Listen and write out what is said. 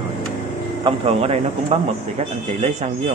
Thông thường ở đây nó cũng bán mực thì các anh chị lấy xăng với.